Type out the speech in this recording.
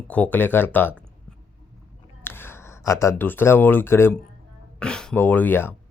खोकले करतात. आता दुसऱ्या ओळीकडे वळूया.